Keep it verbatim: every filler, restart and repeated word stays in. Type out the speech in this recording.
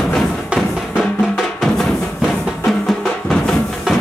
(no speech)